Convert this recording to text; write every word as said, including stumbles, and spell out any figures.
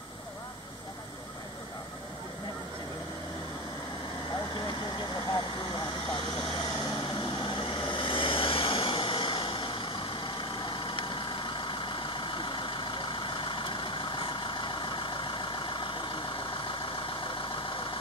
โอเคโอเคโอเคเดี๋ยวพาไปดูหาที่ป่าไป